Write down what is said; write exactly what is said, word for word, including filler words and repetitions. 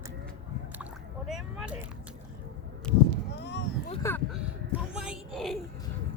ওরে মারে। ও মা, ও মাই রে।